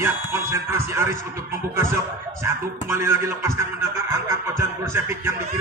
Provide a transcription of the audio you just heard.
Ya, konsentrasi Aris untuk membuka serve. Satu kembali lagi lepaskan mendatar, angkat Ojan Gursevic yang di kiri.